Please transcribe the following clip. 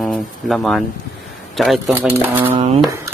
laman. Tsaka itong kanyang